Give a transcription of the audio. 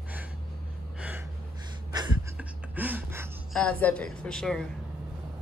That's epic for sure.